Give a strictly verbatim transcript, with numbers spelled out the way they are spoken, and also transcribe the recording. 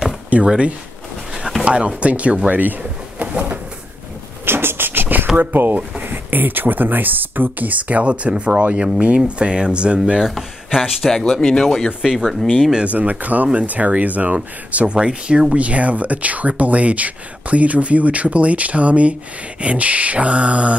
You ready? I don't think you're ready. Triple H with a nice spooky skeleton for all you meme fans in there. Hashtag let me know what your favorite meme is in the commentary zone. So right here we have a Triple H. Please review a Triple H, Tommy. And Shawn.